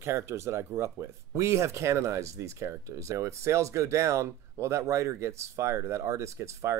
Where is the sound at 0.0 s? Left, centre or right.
Right.